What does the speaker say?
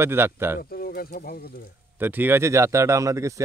Doctor. তো ঠিক আছে, যাত্রাটা আপনাদেরকে।